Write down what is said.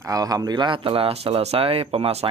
Alhamdulillah telah selesai pemasangan.